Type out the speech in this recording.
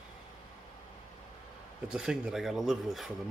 It's a thing that I gotta live with for the